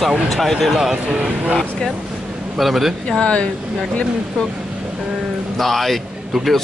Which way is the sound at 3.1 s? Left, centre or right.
Left.